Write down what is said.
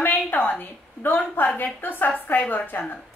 Comment on it. Don't forget to subscribe our channel.